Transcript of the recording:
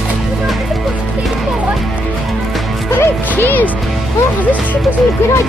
But who cares? Oh, this trip wasn't a good idea.